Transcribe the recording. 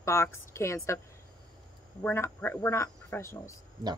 Boxed, canned stuff. We're not professionals. No.